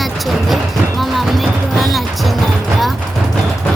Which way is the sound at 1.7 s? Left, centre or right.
Centre.